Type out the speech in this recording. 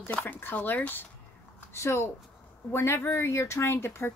Different colors. So whenever you're trying to purchase